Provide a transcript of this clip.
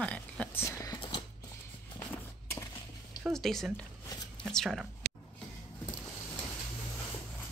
Alright, let's... Feels decent. Let's try it on.